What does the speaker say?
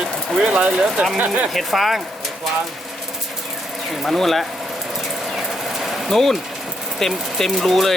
คุยอะไรเหลือแต่ ทำเห็ดฟาง ฟาง นี่มานู่นแล้ว นู่น เต็มเต็มรูเลย